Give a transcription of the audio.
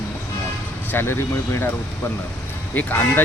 सॅलरीमुळे मिळणारं उत्पन्न एक अंदाजे.